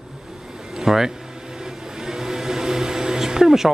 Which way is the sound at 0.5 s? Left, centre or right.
Centre.